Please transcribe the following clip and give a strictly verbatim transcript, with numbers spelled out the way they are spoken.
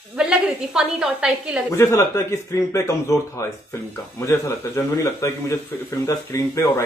लग रही थी, फनी टाइप की लग रही। मुझे ऐसा लगता है कि स्क्रीन प्ले कमजोर था इस फिल्म का। मुझे ऐसा लगता है, जनरली लगता है कि मुझे फिल्म का स्क्रीन प्ले और।